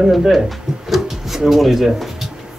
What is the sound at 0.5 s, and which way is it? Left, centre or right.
Drawer open or close, centre.